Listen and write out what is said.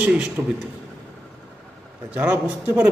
সেই ইষ্টভৃতি। যারা বুঝতে পারে।